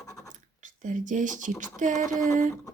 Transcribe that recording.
44.